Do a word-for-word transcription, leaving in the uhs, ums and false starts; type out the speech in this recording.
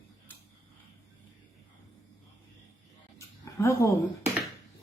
หอยโข่ง